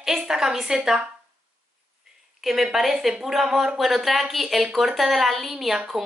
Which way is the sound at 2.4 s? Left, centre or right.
Centre.